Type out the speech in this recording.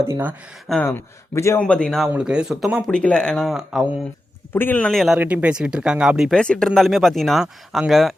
பார்த்தீங்கன்னா விஜயாவும் பார்த்தீங்கன்னா அவங்களுக்கு சுத்தமாக பிடிக்கல. ஏன்னா அவங்க பிடிக்கலனாலே எல்லாருக்கிட்டையும் பேசிக்கிட்டு இருக்காங்க. அப்படி பேசிகிட்டு இருந்தாலுமே பார்த்தீங்கன்னா அங்கே.